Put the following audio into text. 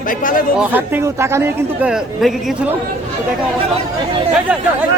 হাত থেকে টাকা নিয়ে কিন্তু ভেঙে গিয়েছিল। তো দেখা অবস্থা।